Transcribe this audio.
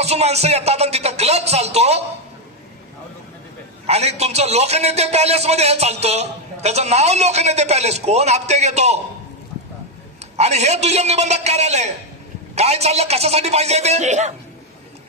माणसं येतात आणि तिथं क्लब चालतो आणि तुमचं लोकनेते पॅलेस मध्ये हे चालतं, त्याचं नाव लोकनेते पॅलेस. कोण हप्ते घेतो? आणि हे दुय्यम निबंधक कार्यालय काय चाललं, कशासाठी पाहिजे ते?